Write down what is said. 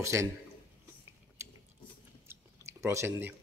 Frozen. Frozen ni.